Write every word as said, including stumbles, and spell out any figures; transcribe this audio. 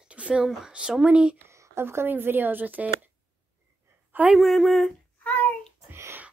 To film so many upcoming videos with it. Hi, Mama. Hi.